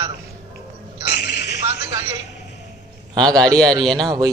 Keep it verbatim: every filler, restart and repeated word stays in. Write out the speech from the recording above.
क्या करें? मेरे पास से गाड़ी आई। हाँ गाड़ी आ रही है ना वही।